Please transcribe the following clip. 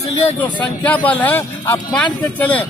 इसलिए जो संख्या बल है, आप मान के चले।